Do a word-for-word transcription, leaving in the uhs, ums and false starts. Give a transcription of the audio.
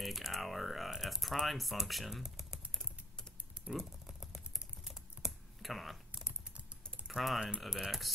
Make our uh, f prime function, whoop, come on, prime of x.